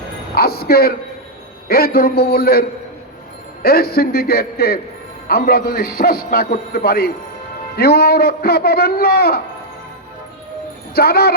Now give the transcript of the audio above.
আজকের এই দ্রব্যমূল্যের এই সিন্ডিকেটকে আমরা যদি শেষ না করতে পারি, কেউ রক্ষা পাবেন না। যারা।